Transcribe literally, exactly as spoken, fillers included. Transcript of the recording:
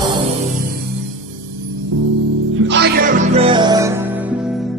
I can't regret.